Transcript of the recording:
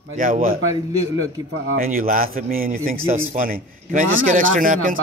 Yeah, what? But look, if And you laugh at me and you think stuff's funny. Can I just get extra napkins?